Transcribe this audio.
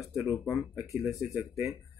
रूपम अखिलस्य जगते।